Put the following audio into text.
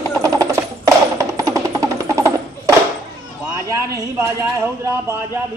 बाजा नहीं बाजा है उधरा बाजा भी।